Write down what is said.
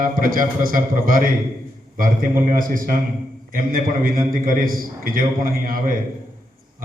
પ્રચાર પ્રસાર પ્રભારી, ભારતીય મૂલનિવાસી સંઘ, એમને પણ વિનંતી કરીશ કે જેઓ પણ અહીં આવે.